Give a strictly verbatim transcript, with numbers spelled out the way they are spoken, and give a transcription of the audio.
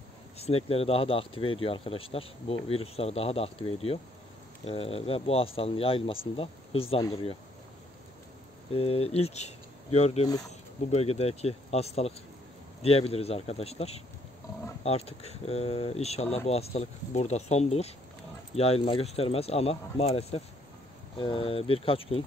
Sinekleri daha da aktive ediyor arkadaşlar. Bu virüsleri daha da aktive ediyor. E, ve bu hastalığın yayılmasını da hızlandırıyor. E, ilk gördüğümüz bu bölgedeki hastalık diyebiliriz arkadaşlar. Artık e, inşallah bu hastalık burada son bulur. Yayılma göstermez ama maalesef e, birkaç gün